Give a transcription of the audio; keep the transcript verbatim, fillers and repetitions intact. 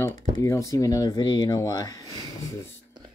You don't see me in another video, you know why. This is.